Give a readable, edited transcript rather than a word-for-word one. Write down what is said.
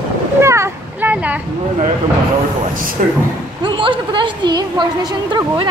Да, ля-ля. Ну и на этом, пожалуй, хватит. Ну, можно, подожди, можно еще на другую.